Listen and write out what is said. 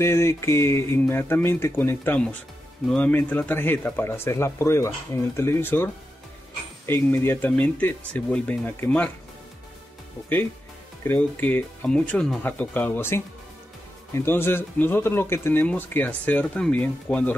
Sucede que inmediatamente conectamos nuevamente la tarjeta para hacer la prueba en el televisor e inmediatamente se vuelven a quemar. Ok, creo que a muchos nos ha tocado así. Entonces nosotros lo que tenemos que hacer también cuando